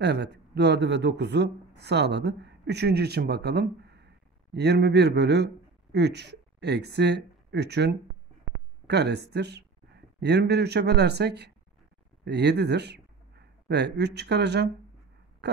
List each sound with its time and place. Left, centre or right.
0.0 s a man's voice: right